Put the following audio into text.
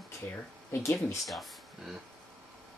Care. They give me stuff. Mm.